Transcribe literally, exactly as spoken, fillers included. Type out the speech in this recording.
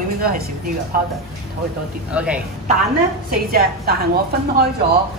應該係少啲嘅， powder 頭係多啲。 OK。蛋咧四隻，但係我分開咗。